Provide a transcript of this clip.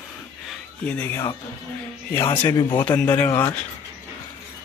ये देखें आप, यहाँ से भी बहुत अंदर है गार।